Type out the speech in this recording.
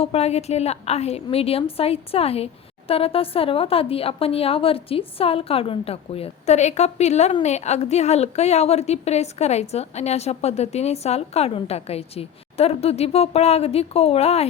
भोपळा घेतलेला आहे, मीडियम साईजचा आहे. तर आता सर्वात आधी आपण यावरची साल काढून टाकूयात. तर एका पिलरने अगदी हलकं यावरती प्रेस करायचं आणि अशा पद्धतीने साल काढून टाकायची. तर दुधी भोपळा अगदी कोवळा आहे.